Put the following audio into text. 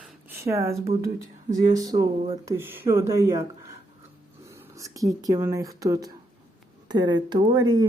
Зараз будуть з'ясовувати, що да як, скільки в них тут території.